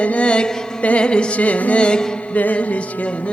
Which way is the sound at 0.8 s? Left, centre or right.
Left.